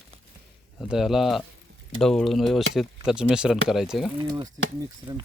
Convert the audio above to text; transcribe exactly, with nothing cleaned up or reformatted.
आता याला ढवळून व्यवस्थित त्याचं मिश्रण करायचं का? व्यवस्थित मिश्रण.